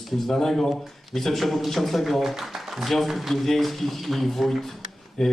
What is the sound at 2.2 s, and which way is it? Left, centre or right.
A man's voice, centre.